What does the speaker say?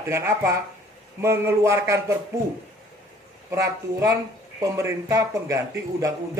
Dengan apa? Mengeluarkan Perpu, peraturan pemerintah pengganti undang-undang.